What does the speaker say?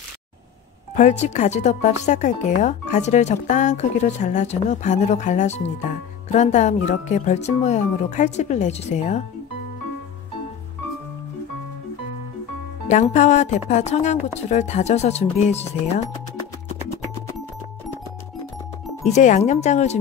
벌집 가지덮밥 시작할게요. 가지를 적당한 크기로 잘라준 후 반으로 갈라줍니다. 그런 다음 이렇게 벌집 모양으로 칼집을 내주세요. 양파와 대파, 청양고추를 다져서 준비해주세요. 이제 양념장을